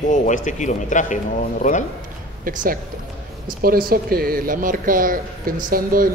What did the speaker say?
O a este kilometraje, ¿no, Ronald? Exacto. Es por eso que la marca, pensando en